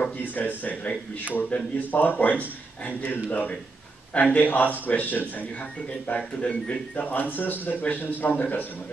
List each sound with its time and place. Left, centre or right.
0.2 s speech: left